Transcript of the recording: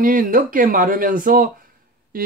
늦게 마르면서 이